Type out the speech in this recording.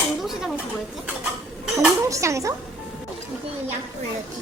경동시장에서 뭐 했지? 경동시장에서? 이제 약 올렸지.